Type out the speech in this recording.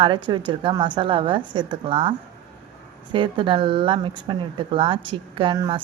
அரைச்சி வச்சுருக்க மசாலாவை சேர்த்துக்கலாம். சேர்த்து நல்லா மிக்ஸ் பண்ணி விட்டுக்கலாம். சிக்கன்.